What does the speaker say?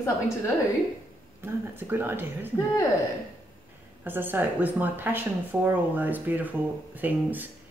Something to do. No, that's a good idea, isn't it? Yeah. As I say, it was my passion for all those beautiful things.